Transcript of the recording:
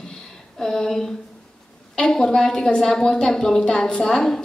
Ekkor vált igazából templomi táncá.